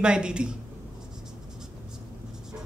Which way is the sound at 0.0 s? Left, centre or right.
Centre.